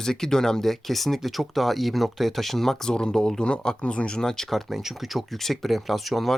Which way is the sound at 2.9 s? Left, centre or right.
Centre.